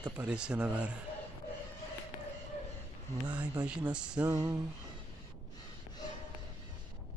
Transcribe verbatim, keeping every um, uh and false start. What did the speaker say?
Tá aparecendo agora. Vamos lá, imaginação.